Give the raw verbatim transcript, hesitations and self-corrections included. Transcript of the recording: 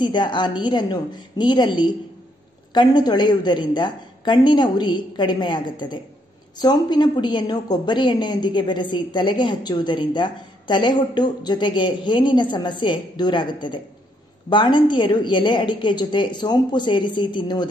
ಆ ನೀರನ್ನು ನೀರಲ್ಲಿ ಕಣ್ಣು ತೊಳೆಯುವುದರಿಂದ ಕಣ್ಣಿನ ಉರಿ ಕಡಿಮೆಯಾಗುತ್ತದೆ. ಸೋಂಪಿನ ಪುಡಿಯನ್ನು ಕೊಬ್ಬರಿ ಎಣ್ಣೆಯೊಂದಿಗೆ ಬೆರೆಸಿ ತಲೆಗೆ ಹಚ್ಚುವುದರಿಂದ ತಲೆಹೊಟ್ಟು ಜೊತೆಗೆ ಹೇನಿನ ಸಮಸ್ಯೆ ದೂರಾಗುತ್ತದೆ. ಬಾಣಂತಿಯರು ಎಲೆ ಅಡಿಕೆ ಜೊತೆ ಸೋಂಪು ಸೇರಿಸಿ ತಿನ್ನುವುದರಿಂದ.